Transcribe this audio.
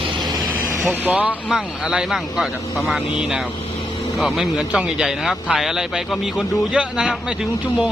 หกล้อมั่งอะไรมั่งก็จะประมาณนี้นะครับ ก็ไม่เหมือนช่องใหญ่ๆนะครับ ถ่ายอะไรไปก็มีคนดูเยอะนะครับ ไม่ถึงชั่วโมง